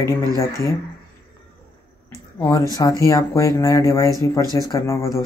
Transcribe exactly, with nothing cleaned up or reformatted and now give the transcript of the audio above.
मिल जाती है। और साथ ही आपको एक नया डिवाइस भी परचेज़ करना होगा दोस्तों।